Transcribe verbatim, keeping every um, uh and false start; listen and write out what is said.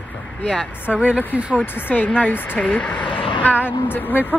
Yeah, so we're looking forward to seeing those two, and we're probably